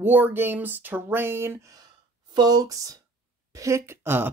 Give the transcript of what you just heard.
War Games terrain. Folks, pick up.